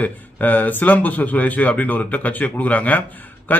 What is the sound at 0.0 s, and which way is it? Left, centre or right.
A man's voice, left.